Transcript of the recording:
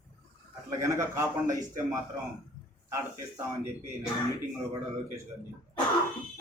అట్లా గనక కాకుండా ఇస్తే మాత్రం తాట తీస్తామని చెప్పి నేను మీటింగ్లో కూడా లోకేష్ గారు చెప్పారు.